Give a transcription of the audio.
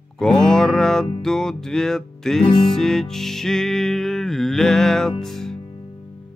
Городу 2000 лет.